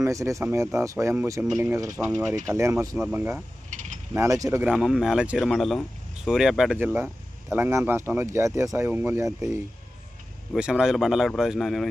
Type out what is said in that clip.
పరమేశ్వరి సమేత స్వయంభూ శంభులింగేశ్వర స్వామి వారి కళ్యాణ మహోత్సవం సందర్భంగా మేళ్లచెరువు గ్రామం, మేళ్లచెరువు మండలం, సూర్యాపేట జిల్లా, తెలంగాణ రాష్ట్రంలో జాతీయ స్థాయి ఒంగోలు జాతి వృషమరాజుల బండలాట ప్రదర్శన.